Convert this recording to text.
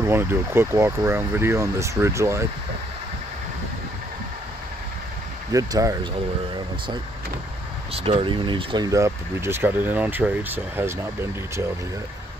I want to do a quick walk around video on this Ridgeline. Good tires all the way around. Looks like it's dirty, it needs cleaned up. We just got it in on trade, so it has not been detailed yet.